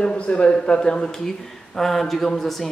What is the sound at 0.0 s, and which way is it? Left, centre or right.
Speech, centre.